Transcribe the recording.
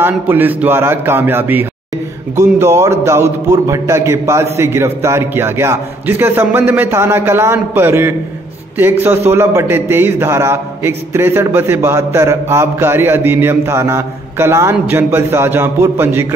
Police द्वारा कामयाबी गुंदौर दाऊदपुर भट्टा के पास से गिरफ्तार किया गया, जिसके संबंध में थाना कलान पर 116/23 धारा 163/72 आबकारी अधिनियम थाना कलान जनपद शाहजहांपुर पंजीकृत।